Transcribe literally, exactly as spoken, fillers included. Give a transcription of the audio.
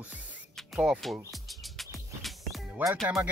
Powerful. The wild thyme again.